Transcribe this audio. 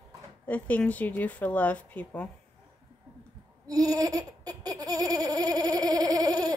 The things you do for love, people.